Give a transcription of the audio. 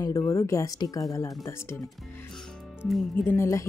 ಇಡ್ಬೋದು, ಗ್ಯಾಸ್ಟ್ರಿಕ್ ಆಗಲ್ಲ ಅಂತ ಅಷ್ಟೇ. ಇದನ್ನೆಲ್ಲ.